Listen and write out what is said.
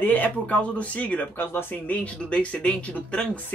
É por causa do signo, é por causa do ascendente, do descendente, do transcendente.